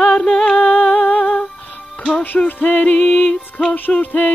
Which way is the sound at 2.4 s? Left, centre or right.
Left.